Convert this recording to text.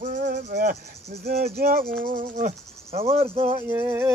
Mi zeca û hewar dayê.